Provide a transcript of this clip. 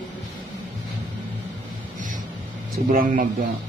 Sobrang maga.